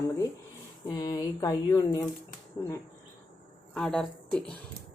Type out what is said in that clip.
മതി. ഈ കയ്യുണ്ണിയും ഇങ്ങനെ അടർത്തി.